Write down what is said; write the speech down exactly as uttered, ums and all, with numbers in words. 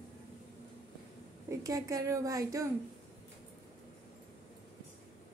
ये क्या कर रहे हो भाई तुम?